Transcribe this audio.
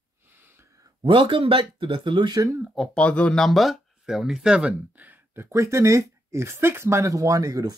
Welcome back to the solution of puzzle number 77. The question is, if 6 minus 1 equal to